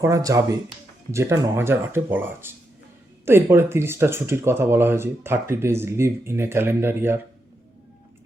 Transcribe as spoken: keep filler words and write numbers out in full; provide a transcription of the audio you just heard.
করা যাবে যেটা ন হাজার আটে বলা আছে। তো এরপরে তিরিশটা ছুটির কথা বলা হয়েছে, thirty days leave in a calendar year।